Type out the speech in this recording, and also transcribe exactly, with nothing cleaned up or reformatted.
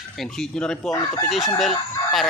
And hit nyo na rin po ang notification bell para